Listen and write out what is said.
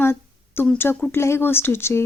तुमच्या कुठल्याही गोष्टीची.